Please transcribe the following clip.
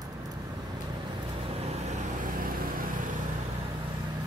(no speech)